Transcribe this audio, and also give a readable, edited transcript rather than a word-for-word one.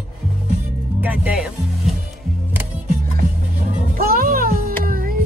God damn. Bye.